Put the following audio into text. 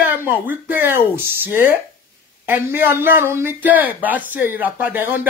Ẹ mọ̀ wípé ẹ ò ṣe é. Ẹ̀mí Ọlọ́run ní tẹ́ ẹ bá ṣe ìràpadà.